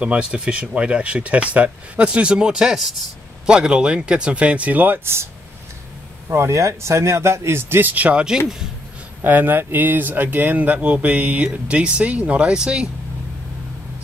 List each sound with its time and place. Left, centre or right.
0.0 s speech: centre; by 7.8 s right
7.8 s speech: right
9.2 s speech: right; by 12.8 s centre